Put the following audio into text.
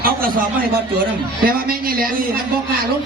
เอากระสอบมาให้บอสโจนำ แต่ว่าแม่นี่แหละมันบอกกล้าลง